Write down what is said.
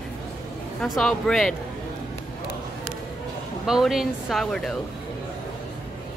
That's all bread. Boudin sourdough.